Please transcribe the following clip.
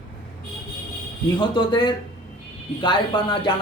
নিহতদের গায়েবানা।